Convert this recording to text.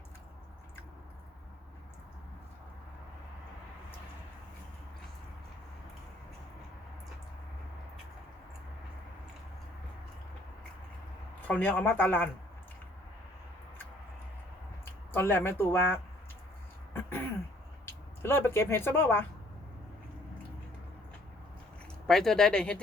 ข้าวเหนียวเอามาตาลาน ตอนแรกแม่ตู่ว่า เลยไปเก็บเห็ดซะบ่วะ ไปเทื่อใดได้เห็ด